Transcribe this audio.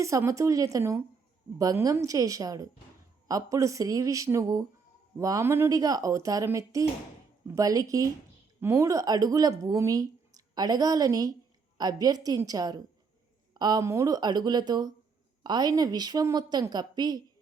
సమతుల్యతను భంగం చేశాడు. అప్పుడు శ్రీ విష్ణువు వామనుడిగా అవతారమెత్తి బలికి 3 అడుగుల భూమి అడగాలని అభ్యర్థించారు. ఆ 3 అడుగులతో ఆయన విశ్వం మొత్తం కప్పి.